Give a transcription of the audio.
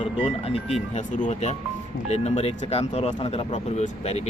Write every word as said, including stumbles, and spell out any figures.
दोन आणि तीन ह्या सुरू होत्या. लेन नंबर एकचं काम चालू असताना त्याला प्रॉपर व्यवस्थित बॅरिकेड.